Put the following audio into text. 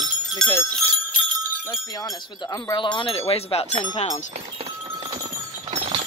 Because, let's be honest, with the umbrella on it, it weighs about 10 pounds.